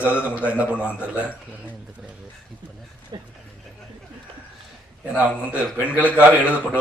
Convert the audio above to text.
சதவீதம் கொடுத்தா என்ன பண்ணுவான்னு தெரியல. ஏன்னா அவங்க வந்து பெண்களுக்காக எழுதப்பட்ட.